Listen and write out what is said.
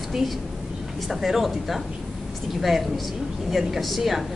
Αυτή η σταθερότητα στην κυβέρνηση, η διαδικασία.